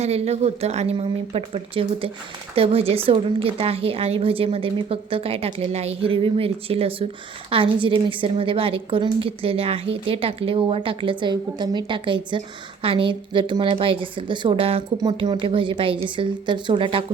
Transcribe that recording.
झालेलं होतं आणि मग मी पटपट जे होते तर भजे सोडून घेत आहे. आणि भजेमध्ये मी फक्त काय टाकलेलं आहे, हिरवी मिरची, लसूण आणि जिरे मिक्सरमध्ये बारीक करून घेतलेले आहे, ते टाकले, ओवा टाकलं, चवीपुरतं मीठ टाकायचं. आणि जर तुम्हाला पाहिजे असेल तर सोडा, खूप मोठे मोठे भजे पाहिजे असेल तर सोडा टाकू.